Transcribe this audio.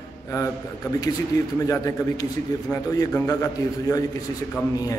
कभी किसी तीर्थ में जाते हैं, कभी किसी तीर्थ में, तो ये गंगा का तीर्थ जो है ये किसी से कम नहीं है।